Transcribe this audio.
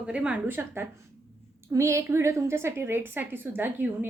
वगैरे मांडू शकतात. मी एक व्हिडिओ तुमच्यासाठी रेटसाठी सुद्धा घेऊन.